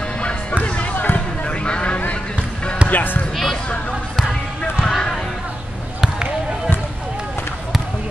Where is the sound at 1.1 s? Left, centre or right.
Left.